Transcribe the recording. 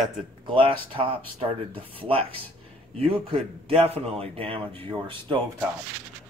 That the glass top started to flex. You could definitely damage your stovetop.